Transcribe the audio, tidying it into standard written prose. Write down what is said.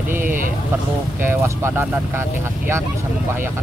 Jadi perlu kewaspadaan dan kehati-hatian, bisa membahayakan.